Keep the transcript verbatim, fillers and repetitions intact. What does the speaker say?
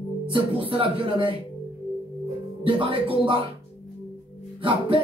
C'est pour cela, bien-aimé, devant les combats, rappelle.